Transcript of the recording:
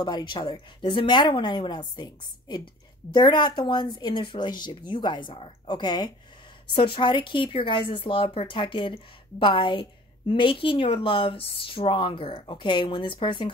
About each other. Doesn't matter what anyone else thinks. They're not the ones in this relationship. You guys are, okay? So try to keep your guys' love protected by making your love stronger, okay? When this person